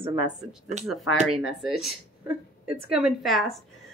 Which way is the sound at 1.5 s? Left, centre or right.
Centre.